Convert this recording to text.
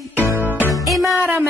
E Mara.